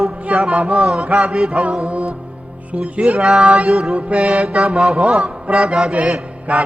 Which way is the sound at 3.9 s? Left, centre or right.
Right.